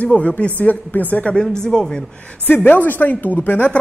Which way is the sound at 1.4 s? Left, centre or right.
Centre.